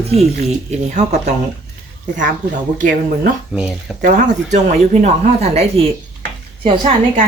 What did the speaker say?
ที่ที่อันนี้เฮาก็ต้องไปถามผู้เฒ่าผู้แก่เพิ่นเบิ่งเนาะ แม่นครับ แต่ว่าเฮาก็สิจงไว้อยู่พี่น้องเฮาท่านใดที่เชี่ยวชาญในการ